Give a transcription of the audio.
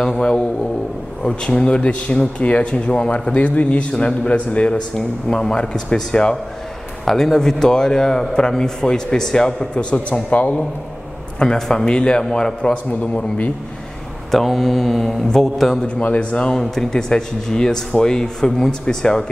É o time nordestino que atingiu uma marca desde o início, né, do brasileiro, assim, uma marca especial. Além da vitória, para mim foi especial porque eu sou de São Paulo, a minha família mora próximo do Morumbi. Então, voltando de uma lesão em 37 dias, foi muito especial.